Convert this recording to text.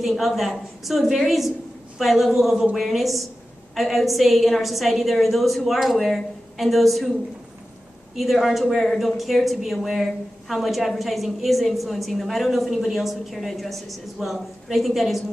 Of that. So it varies by level of awareness. I would say in our society there are those who are aware and those who either aren't aware or don't care to be aware how much advertising is influencing them. I don't know if anybody else would care to address this as well, but I think that is